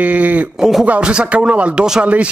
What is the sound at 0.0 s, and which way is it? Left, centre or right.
Speech, right.